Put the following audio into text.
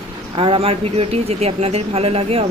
আর আমার ভিডিওটি যদি আপনাদের ভালো লাগে।